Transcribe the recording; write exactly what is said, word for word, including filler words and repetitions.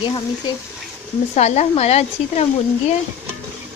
हम इसे। मसाला हमारा अच्छी तरह भुन गया है।